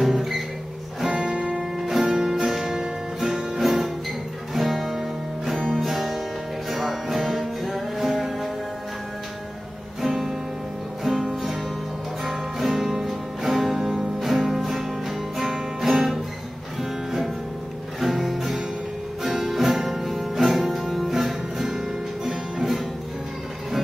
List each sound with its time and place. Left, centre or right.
0.0 s music: centre
1.1 s music: right
1.6 s music: centre
10.0 s music: centre
12.3 s music: centre
18.0 s music: centre